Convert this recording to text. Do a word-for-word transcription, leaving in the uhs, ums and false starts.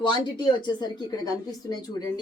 Quantity వచ్చేసరికి ఇక్కడ కనిపిస్తున్నాయి చూడండి.